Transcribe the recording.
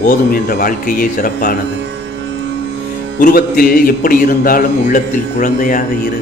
போதும் என்ற வாழ்க்கையே சிறப்பானது. உருவத்தில் எப்படி இருந்தாலும் உள்ளத்தில் குழந்தையாக இரு.